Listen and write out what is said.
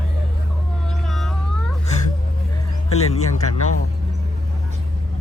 เพิ่นเล่นเอียงกันเนาะ